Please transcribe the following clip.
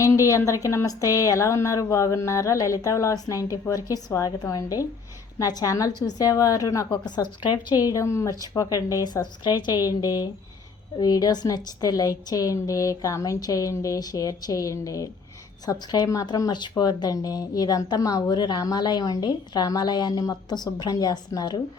అండి, అందరికీ నమస్తే. ఎలా ఉన్నారు? బాగున్నారా? లలిత వ్లాగ్స్ 94కి స్వాగతం అండి. నా ఛానల్ చూసేవారు నాకు ఒక సబ్స్క్రైబ్ చేయడం మర్చిపోకండి. సబ్స్క్రైబ్ చేయండి. వీడియోస్ నచ్చితే లైక్ చేయండి, కామెంట్ చేయండి, షేర్ చేయండి. సబ్స్క్రైబ్ మాత్రం మర్చిపోవద్దండి. ఇదంతా మా ఊరి రామాలయం అండి. రామాలయాన్ని మొత్తం శుభ్రం చేస్తున్నారు.